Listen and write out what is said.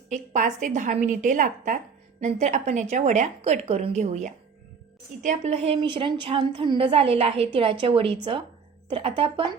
एक 5 ते 10 मिनिटे लागतात. नंतर आपण याच्या वड्या कट करून घेऊया. इथे आपलं हे मिश्रण छान थंड झालेलं आहे तिळाच्या वडीचं. तर आता आपण